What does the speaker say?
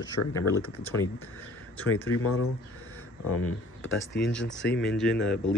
Sure, I never looked at the 2023 model. But that's the engine, same engine, I believe.